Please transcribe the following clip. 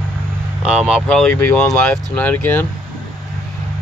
I'll probably be going live tonight again.